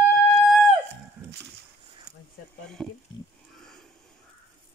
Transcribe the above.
Pansit pankin.